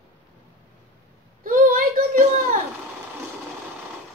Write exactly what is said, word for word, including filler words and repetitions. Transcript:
Tú, ahí continúa.